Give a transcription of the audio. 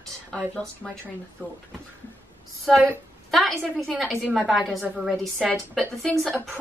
I've lost my train of thought. So that is everything that is in my bag, as I've already said, but the things that are